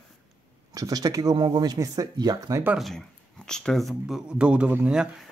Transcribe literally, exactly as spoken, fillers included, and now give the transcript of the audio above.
Czy coś takiego mogło mieć miejsce? Jak najbardziej. Czy to jest do udowodnienia?